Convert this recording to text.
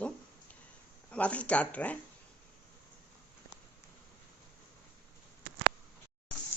வதக்கி காட்டுறேன்.